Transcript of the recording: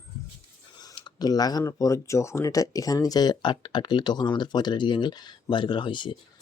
তো লাগানোর পরে যখন এটা এখানে যায় আটকালে তখন আমাদের 45 ডিগ্রি অ্যাঙ্গেল বাইর করা হয়েছে।